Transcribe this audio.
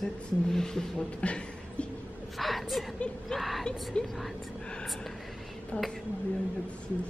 Setzen wir sofort. Wahnsinn, Wahnsinn, Wahnsinn. Das war ja jetzt süß.